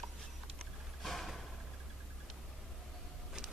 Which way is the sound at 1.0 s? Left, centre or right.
Centre.